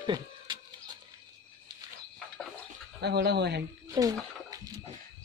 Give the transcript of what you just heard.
Lawv hu, lawv hu heev.